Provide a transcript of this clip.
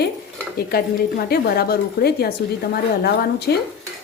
એકાદ મિનિટ માટે બરાબર ઉકળે ત્યાં સુધી તમારે હલાવવાનું છે.